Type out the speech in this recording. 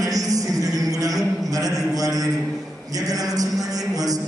Nali nsinkanye mu bulamu mbalabye olwaleero, njagala mukimanye wansi.